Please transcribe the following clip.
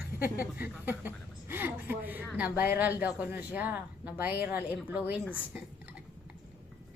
Na viral daw kuno siya. Na viral influence.